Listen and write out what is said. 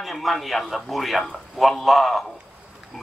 Ne man Yàlla, buur Yàlla, wallahu.